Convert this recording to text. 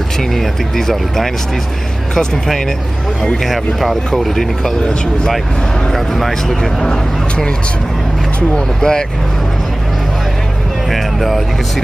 Bertini. I think these are the Dynasties. Custom painted. We can have it powder coated any color that you would like. Got the nice looking 22 on the back. And you can see